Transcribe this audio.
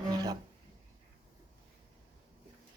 นะครับ